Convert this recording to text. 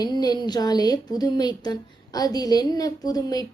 பெண் என்றாலே புதுமைதான், அதில் என்ன புதுமை?